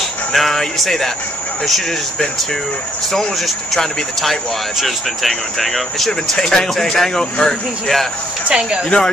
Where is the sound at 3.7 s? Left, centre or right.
Centre.